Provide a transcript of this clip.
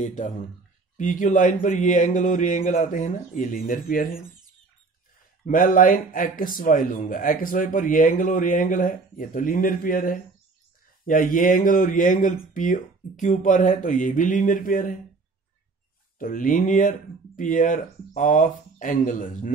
लेता हूं। PQ line पर ये एंगल और ये एंगल आते हैं ना, ये लीनियर पेयर है। मैं line XY लूंगा, XY पर ये एंगल और ये एंगल है, ये तो लीनियर पेयर है। या ये एंगल और ये एंगल PQ पर है तो ये भी लीनियर पेयर है। तो linear pair of angles.